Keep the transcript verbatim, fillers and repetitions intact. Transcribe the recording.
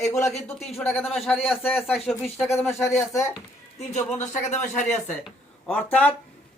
এগুলা কিন্তু তিনশো টাকা দামের শাড়ি আছে, চারশো বিশ টাকা দামের শাড়ি আছে, তিনশো পঞ্চাশ টাকা দামের শাড়ি আছে। অর্থাৎ।